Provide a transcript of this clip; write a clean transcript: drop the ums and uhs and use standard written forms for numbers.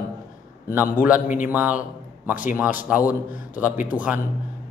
6 bulan minimal, maksimal setahun, tetapi Tuhan